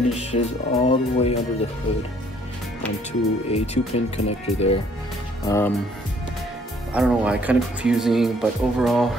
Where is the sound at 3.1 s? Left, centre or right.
Centre.